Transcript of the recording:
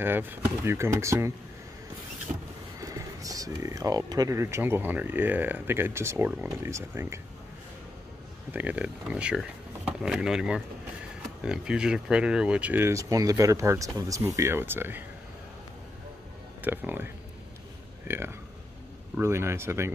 Have review coming soon. Let's see. Oh, Predator Jungle Hunter. Yeah, I think I just ordered one of these, I think I did. I'm not sure. I don't even know anymore. And then Fugitive Predator, which is one of the better parts of this movie, I would say. Definitely. Yeah. Really nice. I think.